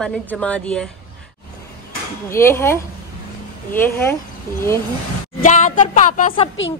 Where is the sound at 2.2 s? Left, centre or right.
Centre.